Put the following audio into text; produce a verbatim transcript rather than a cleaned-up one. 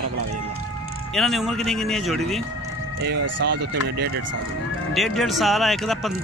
لگ جاندا۔ ایہناں دی عمر کنی کنی ہے جوڑی دی؟ ایہہ سال دے اتے نیں، ڈیڑھ ڈیڑھ سال دے۔ ڈیڑھ ڈیڑھ سال آ، اک دا۔